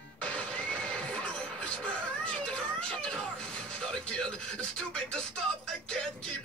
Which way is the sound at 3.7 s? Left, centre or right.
Left.